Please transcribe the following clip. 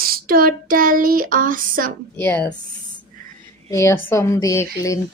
Totally awesome. Yes, এই অসম দিয়ে clean.